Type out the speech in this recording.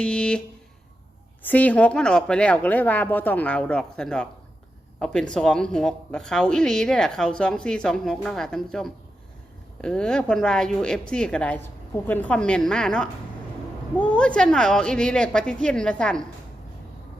46 มันออกไปแล้วก็เลยว่าบ่ต้องเอาดอกสันดอก เอาเป็น26แล้วเขาอีหลีได้แหละเขา24 26เนาะค่ะท่านผู้ชม เออเพิ่นว่าอยู่ FC ก็ได้ผู้เพิ่นคอมเมนต์มาเนาะ โอ้ยเส้นหน่อยออกอีหลีเลขปฏิทินว่าซั่น